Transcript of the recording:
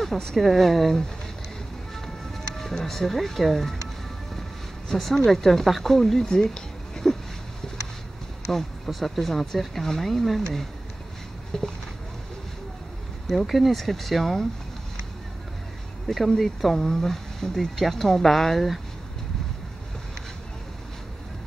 Parce que c'est vrai que ça semble être un parcours ludique. Bon, faut pas s'appesantir quand même, mais il n'y a aucune inscription. C'est comme des tombes, des pierres tombales.